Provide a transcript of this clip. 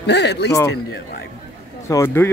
At least in July. So do